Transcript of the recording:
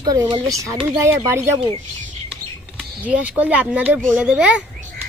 করবে, বলবে সারুল ভাই আর বাড়ি যাবো, জিজ্ঞেস করলে আপনাদের বলে দেবে।